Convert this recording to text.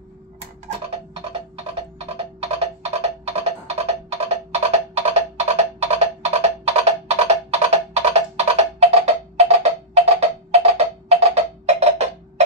(no speech)